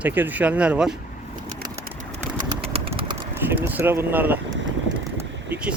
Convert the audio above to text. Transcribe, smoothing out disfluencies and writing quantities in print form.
Teke düşenler var. Şimdi sıra bunlarda. İki.